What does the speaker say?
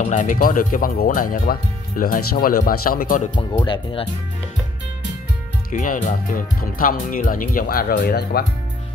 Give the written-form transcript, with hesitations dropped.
Dòng này mới có được cái vân gỗ này nha các bác. L26 và L36 mới có được vân gỗ đẹp như thế này, kiểu như là thùng thông như là những dòng AR đó các bác.